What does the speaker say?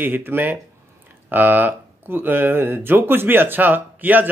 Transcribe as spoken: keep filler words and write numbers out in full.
हित में आ, जो कुछ भी अच्छा किया।